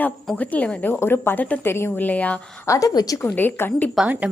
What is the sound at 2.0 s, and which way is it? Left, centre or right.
Speech, left.